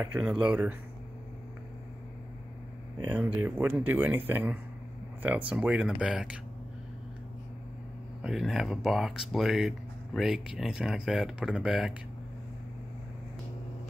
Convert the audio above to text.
In the loader, and it wouldn't do anything without some weight in the back. I didn't have a box blade, rake, anything like that to put in the back.